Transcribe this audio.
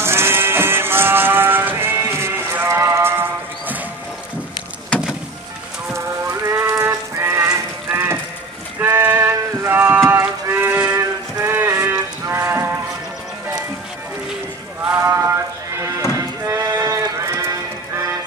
Ave Maria. Sole pende della vil tesor, paci e rende.